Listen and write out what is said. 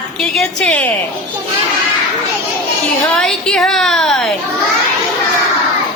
আটকে গেছে। কি হয়, কি হয়?